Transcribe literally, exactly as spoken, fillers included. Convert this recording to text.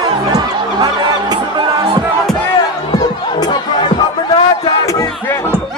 Surprise, but me not take this, yeah.